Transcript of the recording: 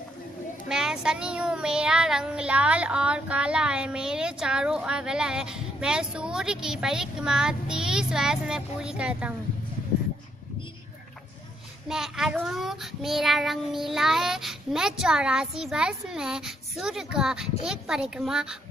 मैं शनि हूँ, मेरा रंग लाल और काला है, मेरे चारों ओर वलय है। मैं सूर्य की परिक्रमा 30 वर्ष में पूरी करता हूँ। मैं अरुण हूँ, मेरा रंग नीला है। मैं 84 वर्ष में सूर्य का एक परिक्रमा।